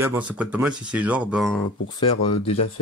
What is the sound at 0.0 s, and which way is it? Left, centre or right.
Speech, centre.